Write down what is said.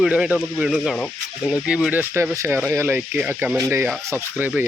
Video ആയിട്ട് നമുക്ക് വീണ്ടും കാണാം. നിങ്ങൾക്ക് ഈ വീഡിയോ ഇഷ്ടമായപ്പോൾ ഷെയർ ചെയ്യുക, ലൈക്ക് ചെയ്യുക, കമൻറ്റ് ചെയ്യുക, സബ്സ്ക്രൈബ് ചെയ്യുക.